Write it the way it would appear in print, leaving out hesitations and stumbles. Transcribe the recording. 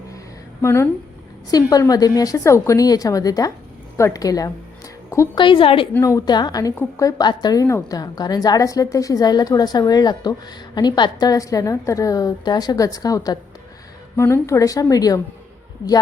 म्हणून सिम्पलमध्ये मी अशा चौकोनी याच्यामध्ये त्या कट केल्या. खूप काही जाड नव्हत्या आणि खूप काही पातळही नव्हत्या, कारण जाड असल्या ते शिजायला थोडासा वेळ लागतो आणि पातळ असल्यानं तर त्या अशा गचका होतात, म्हणून थोड्याशा मीडियम. या.